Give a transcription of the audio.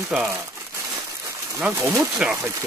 なんかおもちゃ入って。